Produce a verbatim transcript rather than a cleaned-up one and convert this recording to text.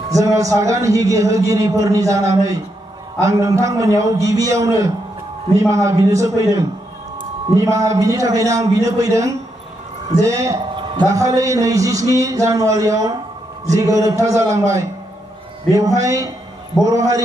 जोङो सागान होगिरिफोरनि जानानै आं नोंथांमोननियाव गिबियावनो निमाहा बिनोसो फैदों। निमाहा बिनि थाखायनो आं बिनो फैदों जे दाखालै नैजिस्नि जानुवारियाव जि गोरोबथा जालांबाय, बेवहाय बर' हारि।